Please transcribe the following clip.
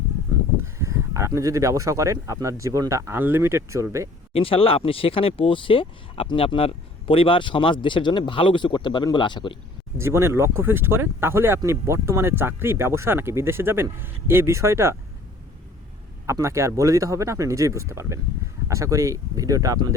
আর আপনি যদি ব্যবসা করেন, আপনার জীবনটা আনলিমিটেড চলবে ইনশাল্লাহ। আপনি সেখানে পৌঁছে আপনি আপনার পরিবার, সমাজ, দেশের জন্য ভালো কিছু করতে পারবেন বলে আশা করি। জীবনের লক্ষ্য ফিক্সড করেন, তাহলে আপনি বর্তমানে চাকরি, ব্যবসা নাকি বিদেশে যাবেন, এই বিষয়টা আপনাকে আর বলে দিতে হবে না, আপনি নিজেই বুঝতে পারবেন। আশা করি ভিডিওটা আপনাদের।